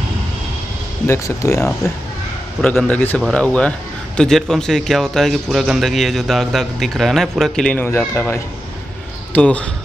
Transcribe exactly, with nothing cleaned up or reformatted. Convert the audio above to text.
देख सकते हो यहाँ पे पूरा गंदगी से भरा हुआ है। तो जेट पंप से क्या होता है कि पूरा गंदगी है जो दाग दाग दिख रहा है ना, पूरा क्लीन हो जाता है भाई। तो।